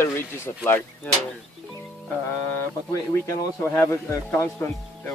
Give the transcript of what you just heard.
Ridges of flag. Yeah. But we can also have a constant.